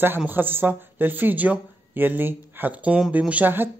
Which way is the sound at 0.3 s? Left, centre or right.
Right.